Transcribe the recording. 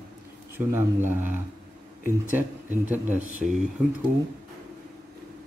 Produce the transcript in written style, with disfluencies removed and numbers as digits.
Số 5 là interest, interest là sự hứng thú.